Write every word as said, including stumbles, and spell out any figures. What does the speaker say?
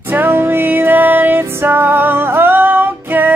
Tell me that it's all okay.